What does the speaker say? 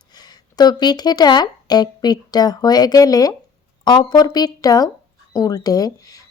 তো পিঠেটার এক পিঠটা হয়ে গেলে অপর পিঠটাও উল্টে।